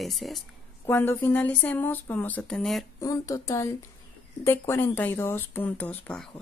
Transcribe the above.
Veces. Cuando finalicemos vamos a tener un total de 42 puntos bajos.